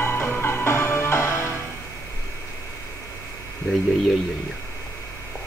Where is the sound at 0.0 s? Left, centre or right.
Left.